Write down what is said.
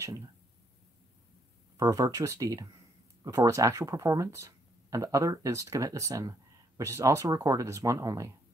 For a virtuous deed, before its actual performance, and the other is to commit a sin, which is also recorded as one only.